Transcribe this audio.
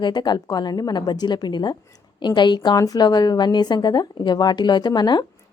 అయితే కలుపుకోవాలండి మన బజ్జీల పిండిలా. ఇంకా ఈ కార్న్ఫ్లవర్ ఇవన్నీ వేసాం కదా, ఇక వాటిలో అయితే మన